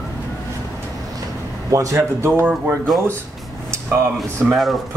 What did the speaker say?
Once you have the door where it goes, it's a matter of